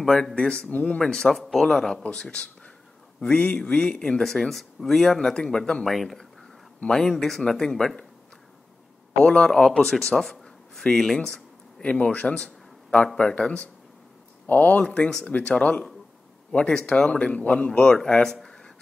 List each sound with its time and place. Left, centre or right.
0.0 s speech: centre
0.4 s speech: left
1.0 s speech: centre
3.2 s speech: centre
5.9 s speech: centre
9.1 s speech: left
11.2 s a sound: centre
13.2 s speech: left
17.9 s speech: centre